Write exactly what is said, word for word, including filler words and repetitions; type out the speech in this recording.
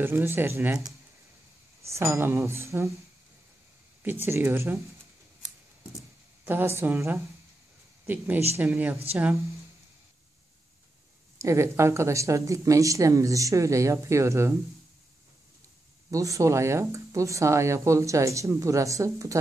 Üzerine sağlam olsun. Bitiriyorum. Daha sonra dikme işlemini yapacağım. Evet arkadaşlar, dikme işlemimizi şöyle yapıyorum. Bu sol ayak, bu sağ ayak olacağı için burası bu